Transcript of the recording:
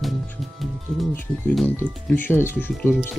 Хорошая блокировочка, когда он так включается, еще тоже все.